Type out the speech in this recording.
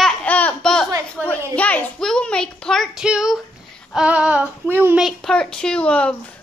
But guys, we will make part two. We will make part two of.